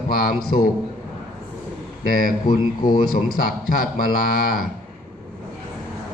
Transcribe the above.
ความสุข แด่คุณครูสมศักดิ์ชาติมาลา